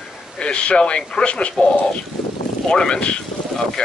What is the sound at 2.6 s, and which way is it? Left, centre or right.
Speech, centre.